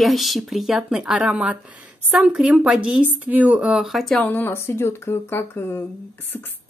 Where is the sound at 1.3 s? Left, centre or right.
Right.